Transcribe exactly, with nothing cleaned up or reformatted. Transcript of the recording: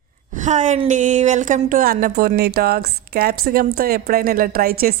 Hi అండి, welcome to Annapurni talks. క్యాప్సికమ్తో ఎప్పుడైనా ఇలా ట్రై చేసి.